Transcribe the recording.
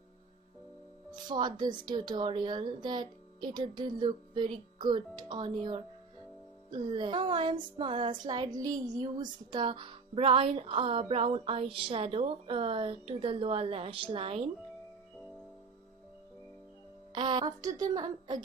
For this tutorial that it would look very good on your lips. Now I am slightly use the brown eyeshadow to the lower lash line, and after them I'm